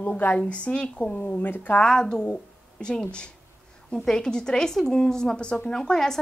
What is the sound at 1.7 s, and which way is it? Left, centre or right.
A woman's voice, centre.